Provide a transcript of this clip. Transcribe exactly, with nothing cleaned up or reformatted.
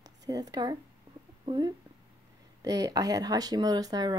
See that scar? Whoop. They, I had Hashimoto's thyroid.